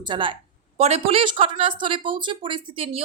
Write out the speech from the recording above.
চালায়। পরে পুলিশ ঘটনাস্থলে পৌঁছে পরিস্থিতি।